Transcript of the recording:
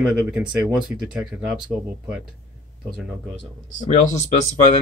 That we can say once we've detected an obstacle, we'll put those are no-go zones. We also specify the